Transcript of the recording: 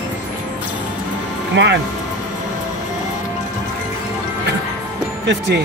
Come on. 15.